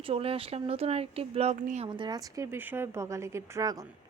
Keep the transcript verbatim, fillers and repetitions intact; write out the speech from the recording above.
চলে আসলাম নতুন আরেকটি ব্লগ নিয়ে। আমাদের আজকের বিষয় বগালেকের ড্রাগন।